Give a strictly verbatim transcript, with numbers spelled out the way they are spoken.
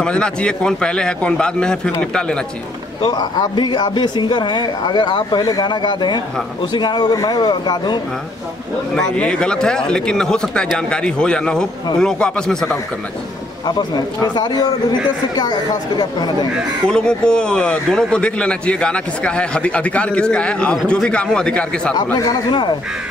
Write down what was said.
समझना चाहिए कौन पहले है कौन बाद में है, फिर निपटा लेना चाहिए। तो आप भी आप भी सिंगर हैं, अगर आप पहले गाना गा दें, हाँ। उसी गाना को अगर मैं गा दूं, हाँ। नहीं, ये गलत है, लेकिन हो सकता है जानकारी हो या ना हो, उन लोगों को आपस में सॉर्ट आउट करना चाहिए। आपस में। खेसारी और रितेश से क्या खास करके आप कहना चाहेंगे? वो लोगों को दोनों को देख लेना चाहिए गाना किसका है, अधिकार किसका है, और जो भी काम हो अधिकार के साथ। आपने गाना सुना है?